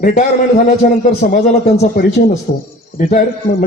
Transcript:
Retirement झाल्याच्या नंतर समाजाला त्यांचा परिचय नसतो. रिटायर.